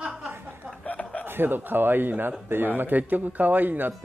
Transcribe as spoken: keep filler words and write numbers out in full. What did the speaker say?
けど可愛いなっていう、まあ、結局可愛いなって。